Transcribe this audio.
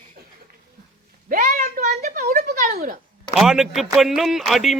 வேலை விட்டு வந்து இப்ப உடுப்பு கழுவுறோம். ஆணுக்கு பெண்ணும் அடிமை.